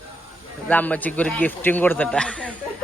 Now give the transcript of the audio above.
ഇത് അമ്മച്ചിക്കൊരു ഗിഫ്റ്റും കൊടുത്തിട്ടാ.